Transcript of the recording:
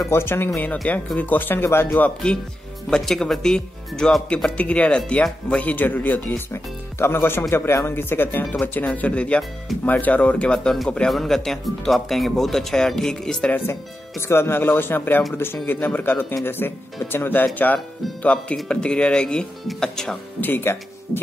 Questioning main होते हैं, क्योंकि क्वेश्चन के बाद जो आपकी बच्चे के प्रति जो आपकी प्रतिक्रिया रहती है वही जरूरी होती है इसमें। तो आपने क्वेश्चन पूछा पर्यावरण किससे कहते हैं, तो बच्चे ने आंसर दे दिया हमारे चारों ओर के वातावरण को पर्यावरण कहते हैं। तो आप कहेंगे बहुत अच्छा यार, ठीक, इस तरह से। उसके बाद में अगला क्वेश्चन, पर्यावरण प्रदूषण के कितने प्रकार होते हैं, जैसे बच्चे ने बताया 4, तो आपकी प्रतिक्रिया रहेगी अच्छा ठीक है।